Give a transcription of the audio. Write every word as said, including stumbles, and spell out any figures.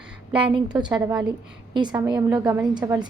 ప్లానింగ్తో చదవాలి. ఈ సమయంలో గమనించవలసిన.